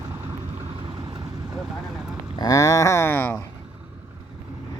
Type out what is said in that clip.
อ้าว